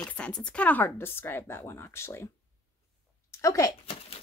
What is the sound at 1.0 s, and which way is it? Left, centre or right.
Speech, left.